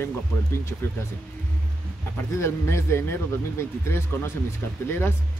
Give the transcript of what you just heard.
Lengua por el pinche frío que hace. A partir del mes de enero 2023, conoce mis carteleras.